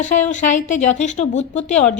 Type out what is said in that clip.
ভাষায় ও সাহিত্যে যথেষ্ট ব্যুৎপত্তি অর্জন।